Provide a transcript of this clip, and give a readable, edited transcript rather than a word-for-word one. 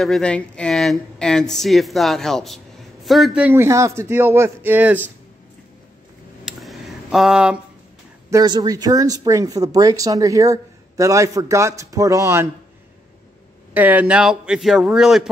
Everything and see if that helps. Third thing we have to deal with is there's a return spring for the brakes under here that I forgot to put on. And now if you really